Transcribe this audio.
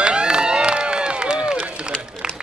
Back to back there.